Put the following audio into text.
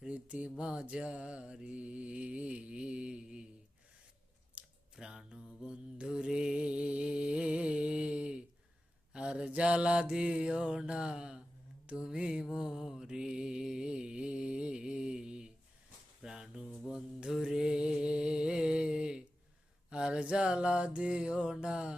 রীতি মাঝারি। প্রাণবন্ধুরে আর জ্বালা দিও না তুমি মোরে, প্রাণবন্ধুরে আর জ্বালা দিও না।